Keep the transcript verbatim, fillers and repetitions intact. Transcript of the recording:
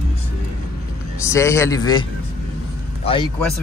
C R L V. Aí com essa